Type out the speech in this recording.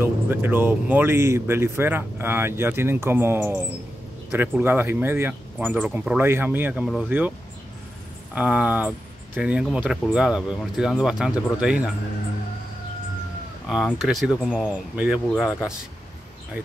Los molly velifera ya tienen como 3 pulgadas y media. Cuando lo compró la hija mía que me los dio, tenían como 3 pulgadas, pero me estoy dando bastante proteína. Han crecido como media pulgada casi. Ahí.